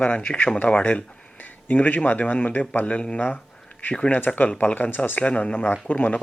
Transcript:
कामगारांची क्षमता वाढेल. इंग्रजी माध्यमांमध्ये पाल्यांना शिकविण्याचा कल पालकांचा असल्यानं नागपूर मनपा.